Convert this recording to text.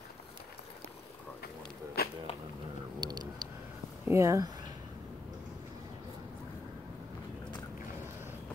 Probably one bed down in there it was. Yeah.